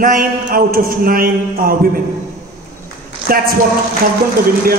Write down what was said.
9 out of 9 are women. That's what Government of India.